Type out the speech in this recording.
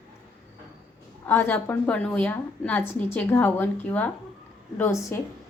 आज आपण बनवूया नाचणीचे घावन किंवा डोसे.